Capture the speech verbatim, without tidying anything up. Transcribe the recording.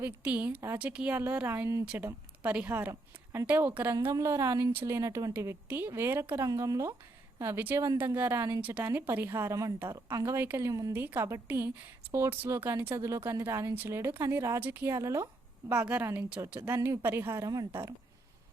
వ్యక్తి రాజకీయాల్లో రాణించడం పరిహారం. అంటే ఒక రంగంలో రాణించలేనటువంటి వ్యక్తి వేరొక రంగంలో విజయవంతంగా రాణించటాన్ని పరిహారం అంటారు. అంగవైకల్యం ఉంది కాబట్టి స్పోర్ట్స్లో కానీ చదువులో కానీ రాణించలేడు, కానీ రాజకీయాలలో బాగా రాణించవచ్చు, దాన్ని పరిహారం అంటారు.